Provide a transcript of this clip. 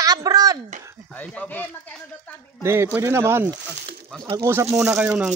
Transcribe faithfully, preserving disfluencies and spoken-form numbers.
Abroad. Di, pwede naman. Mag-usap muna kayo ng